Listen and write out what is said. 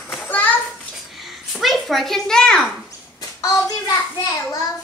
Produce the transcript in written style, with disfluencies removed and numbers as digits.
Love, we've broken down. I'll be right there, love.